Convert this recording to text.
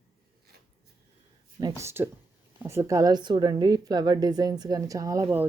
Next అసలు colours చూడండి, flower designs కానీ చాలా బాగా.